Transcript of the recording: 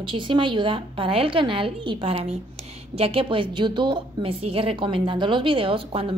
Muchísima ayuda para el canal y para mí, ya que pues YouTube me sigue recomendando los videos cuando